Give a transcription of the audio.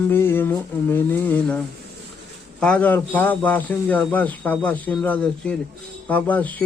বিমুমিনিনা। ফা জবর ফা, বা সিন জবর বাস, ফা বা সিন রা জের সির, ফাবাশশির।